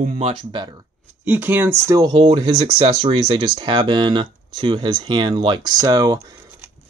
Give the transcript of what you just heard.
Much better. He can still hold his accessories. They just tab in to his hand like so.